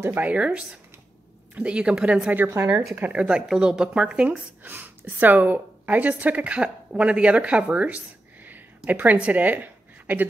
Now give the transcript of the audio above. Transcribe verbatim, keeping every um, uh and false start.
Dividers that you can put inside your planner to cut, or like the little bookmark things. So I just took a cut, one of the other covers, I printed it. I did